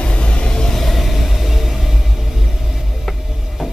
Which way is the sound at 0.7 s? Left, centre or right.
Centre.